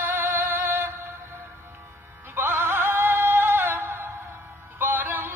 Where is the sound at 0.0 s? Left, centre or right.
Right.